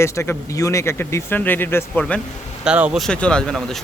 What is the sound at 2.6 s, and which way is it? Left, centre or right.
Speech, centre.